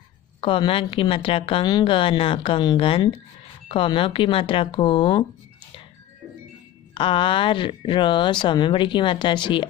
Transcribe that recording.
क में की मात्रा कंगन कंगन, क में की मात्रा को, are र स में बड़ी की मात्रा सी।